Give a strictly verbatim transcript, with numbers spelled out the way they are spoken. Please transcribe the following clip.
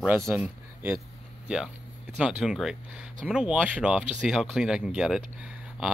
Resin. It, yeah, it's not doing great. So I'm gonna wash it off to see how clean I can get it. Uh,